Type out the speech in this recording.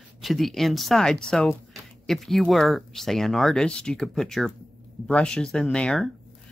to the inside. So if you were, say, an artist, you could put your brushes in there.